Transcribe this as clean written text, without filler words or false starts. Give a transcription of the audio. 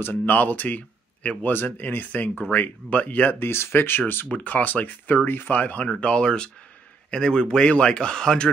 Was a novelty. It wasn't anything great, but yet these fixtures would cost like $3,500 and they would weigh like 100